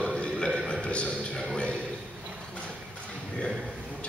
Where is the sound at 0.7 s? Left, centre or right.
Left.